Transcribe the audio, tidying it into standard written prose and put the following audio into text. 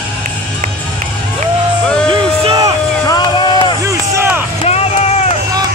You suck! You suck!